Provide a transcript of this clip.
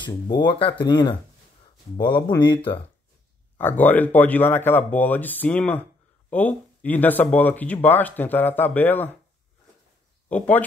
Boa, Catrina. Bola bonita. Agora ele pode ir lá naquela bola de cima, ou ir nessa bola aqui de baixo, tentar a tabela. Ou pode